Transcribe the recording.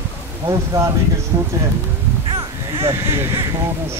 Großrahmige Stute über 4 Kurven.